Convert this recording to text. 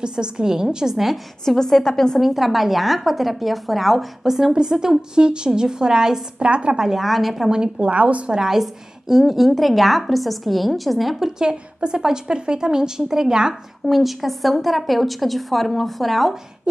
Para os seus clientes, né? Se você está pensando em trabalhar com a terapia floral, você não precisa ter um kit de florais para trabalhar, né? Para manipular os florais e entregar para os seus clientes, né? Porque você pode perfeitamente entregar uma indicação terapêutica de fórmula floral.